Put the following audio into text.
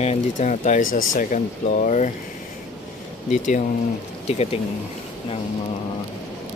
Ngayon, dito na tayo sa second floor. Dito yung ticketing ng mga